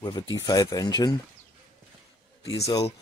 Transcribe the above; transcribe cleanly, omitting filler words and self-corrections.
With a D5 engine, diesel.